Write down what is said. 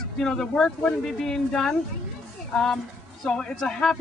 You know, the work wouldn't be being done. So it's a happy